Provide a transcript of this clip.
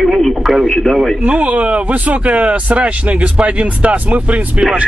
Музыку, короче, давай. Ну, высокосрачный господин Стас, мы, в принципе, ваш